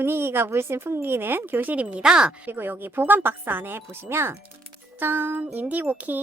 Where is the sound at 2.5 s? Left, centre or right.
Right.